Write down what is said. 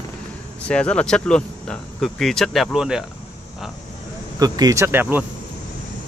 Xe rất là chất luôn. Đó, cực kỳ chất đẹp luôn đấy ạ. Đó, cực kỳ chất đẹp luôn.